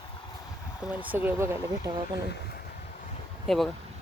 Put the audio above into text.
तुम्हाला सगळं बघायला भेटावं म्हणून. हे बघा.